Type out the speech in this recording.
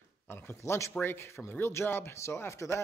On a quick lunch break from the real job. So after that,